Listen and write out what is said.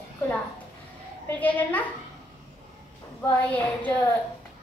खुला हाथ। फिर क्या करना, ये जो।